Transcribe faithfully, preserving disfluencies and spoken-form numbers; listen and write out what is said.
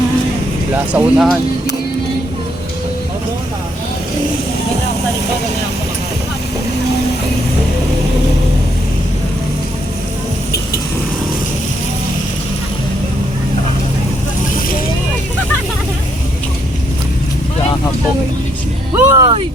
Wala sa unahan. Quiapo. Hoy!